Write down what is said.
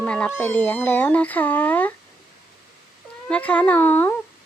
มารับไปเลี้ยงแล้วนะคะ นะคะน้อง